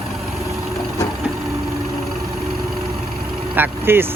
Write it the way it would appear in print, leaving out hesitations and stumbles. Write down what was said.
ตักที่